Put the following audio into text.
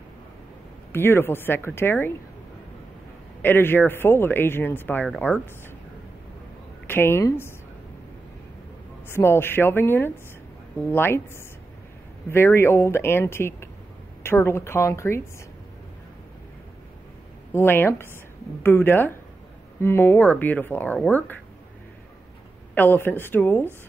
Beautiful secretary. Etagere full of Asian-inspired arts. Canes. Small shelving units. Lights. Very old antique turtle concretes. Lamps. Buddha. More beautiful artwork. Elephant stools.